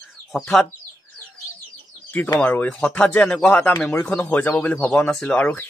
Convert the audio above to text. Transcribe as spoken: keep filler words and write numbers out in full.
হঠাৎ কি ক'ম আৰু, হঠাৎ যে এনেকুৱা এটা মেমৰিখনো হৈ যাব বুলি ভবাও নাছিলোঁ। আৰু।